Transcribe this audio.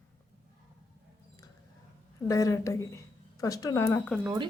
ಡೈರೆಕ್ಟಾಗಿ ಫಸ್ಟು ನಾನು ಹಾಕೊಂಡು ನೋಡಿ.